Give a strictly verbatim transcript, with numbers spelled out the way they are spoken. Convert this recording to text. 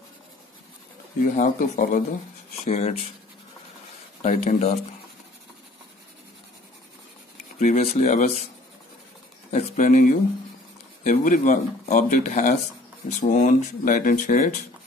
You have to follow the shades, light and dark. Previously I was explaining you every object has its own light and shades.